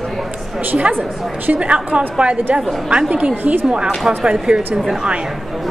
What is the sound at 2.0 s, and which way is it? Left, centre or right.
A woman's voice, right.